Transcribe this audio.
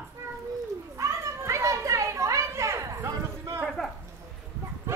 Anda, Monteiro, anda! Não, Simão.